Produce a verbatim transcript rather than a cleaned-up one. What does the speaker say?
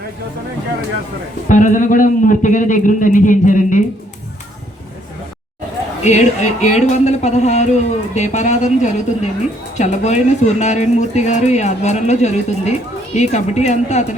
పర్వతన కూడా మూర్తి గారి దగ్గర ఉండి అన్ని చేయించారండి. ఏడు ఏడు వందల పదహారు దీపారాధన జరుగుతుందండి. చల్లబోయిన సూర్యనారాయణ మూర్తి గారు ఈ ఆధ్వర్యంలో జరుగుతుంది. ఈ కమిటీ అంతా అతని.